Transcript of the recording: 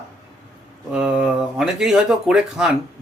অনেকেই হয়তো করে খান।